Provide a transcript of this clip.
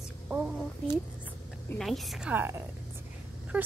All these nice cards.